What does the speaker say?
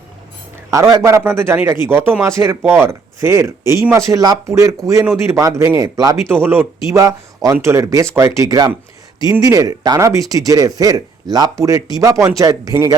আরও একবার আপনাদের জানিয়ে রাখি, গত মাসের পর ফের এই মাসে লাভপুরের কুয়ে নদীর বাঁধ ভেঙে প্লাবিত হলো টিবা অঞ্চলের বেশ কয়েকটি গ্রাম। 3 দিনের টানা বৃষ্টির জেরে ফের লাভপুরের টিবা পঞ্চায়েত ভেঙে গেল।